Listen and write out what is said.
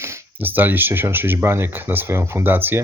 Dostali 66 baniek na swoją fundację.